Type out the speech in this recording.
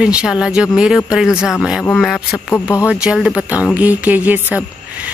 इंशाल्लाह जो मेरे ऊपर इल्ज़ाम आया वो मैं आप सबको बहुत जल्द बताऊंगी कि ये सब।